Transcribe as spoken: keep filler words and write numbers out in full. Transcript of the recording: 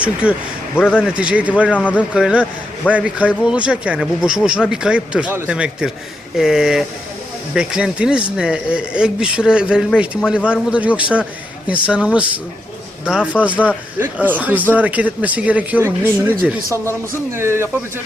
Çünkü burada netice itibariyle anladığım kadarıyla baya bir kaybı olacak yani. Bu boşu boşuna bir kayıptır Maalesef. Demektir. Ee, beklentiniz ne? Ee, ek bir süre verilme ihtimali var mıdır yoksa insanımız daha fazla e, Ek bir süre için- hızlı hareket etmesi gerekiyor mu? Ne, Ek bir süre nedir? İnsanlarımızın e, yapabileceği.